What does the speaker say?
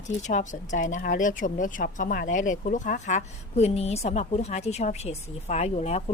ที่ชอบสนใจนะคะ เลือกชมเลือกช็อปเข้ามาได้เลยคุณลูกค้าคะผืนนี้สำหรับคุณลูกค้าที่ชอบเฉดสีฟ้าอยู่แล้วคุณ